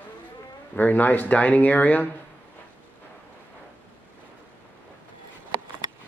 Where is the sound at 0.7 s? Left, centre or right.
Left.